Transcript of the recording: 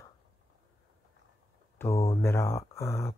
तो मेरा।